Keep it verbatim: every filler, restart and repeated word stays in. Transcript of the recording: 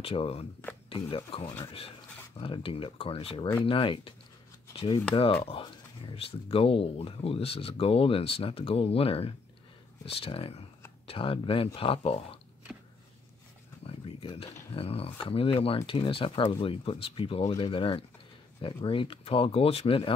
Joe dinged up corners. A lot of dinged up corners here. Ray Knight, Jay Bell. Here's the gold. Oh, this is gold, and it's not the gold winner this time. Todd Van Poppel. That might be good. I don't know. Carmelio Martinez. I probably putting some people over there that aren't that great. Paul Goldschmidt.